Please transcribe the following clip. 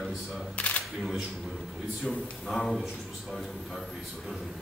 Sa kriminalističkom vojnom policijom. Naravno da ću uspostaviti kontakte i sa državnim